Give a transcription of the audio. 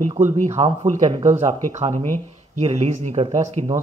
बिल्कुल भी harmful chemicals आपके खाने में ये रिलीज़ नहीं करता है। इसकी नॉन